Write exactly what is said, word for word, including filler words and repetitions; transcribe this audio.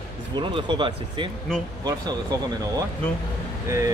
זבולון רחוב העציצים. נו. וולפסון רחוב המנורות. נו.